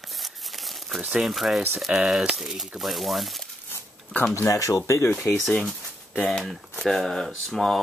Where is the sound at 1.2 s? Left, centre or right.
Centre.